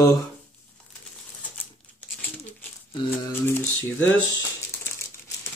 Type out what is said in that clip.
Let me just see this.